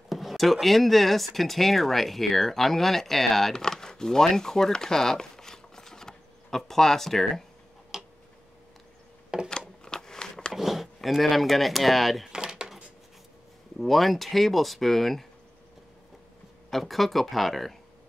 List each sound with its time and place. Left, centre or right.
0.1 s speech: centre
7.9 s tick-tock: centre
9.3 s a sound: centre
9.8 s a sound: centre
10.5 s speech: centre
12.3 s dishes: centre
13.7 s speech: centre
16.7 s speech: centre